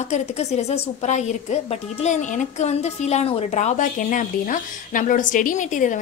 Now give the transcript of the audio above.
பார்க்கறதுக்கு சீரியஸாக சூப்பராக இருக்குது. பட் இதில் எனக்கு வந்து ஃபீல் ஆன ஒரு ட்ராபேக் என்ன அப்படின்னா, நம்மளோட ஸ்டடி மெட்டீரியலை.